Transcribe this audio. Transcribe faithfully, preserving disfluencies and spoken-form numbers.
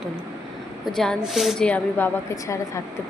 না। ও জানতো যে আমি বাবাকে ছাড়া থাকতে।